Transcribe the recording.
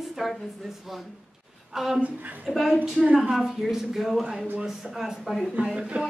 Start with this one. About 2.5 years ago, I was asked by my employer.